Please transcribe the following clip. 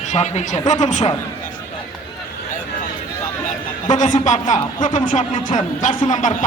Shot নিচ্ছেন। প্রথম shot Dogachhi Pabna, প্রথম শট নিচ্ছেন জার্সি নাম্বার।